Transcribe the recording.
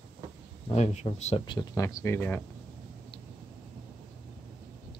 Not even sure if Chip's next video.